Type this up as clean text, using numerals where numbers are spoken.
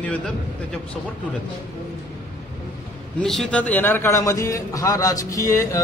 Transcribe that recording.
निवेदन त्याच्यासमोर ठेवण्यात आलं. निश्चितच येणाऱ्या काळामध्ये हा राजकीय.